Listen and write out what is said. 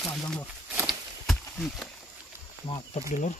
Panjang, Lur. Mantap deh, Lur.